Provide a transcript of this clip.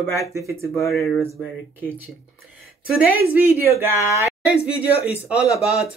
Back to Fitibore Rosemary Kitchen. Today's video, guys, today's video is all about